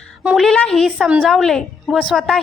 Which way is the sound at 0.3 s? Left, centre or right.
Centre.